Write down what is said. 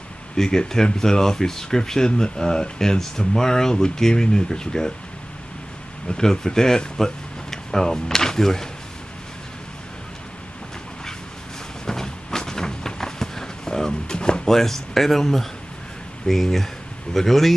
You get 10% off your subscription. Ends tomorrow. Loot Gaming, of course we got a code for that, but do it. Last item being Vagoni.